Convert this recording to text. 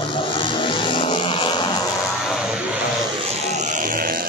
(no speech)